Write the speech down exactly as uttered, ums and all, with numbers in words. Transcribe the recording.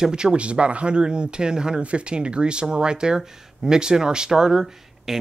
Temperature, which is about a hundred and ten to a hundred fifteen degrees, somewhere right there. Mix in our starter.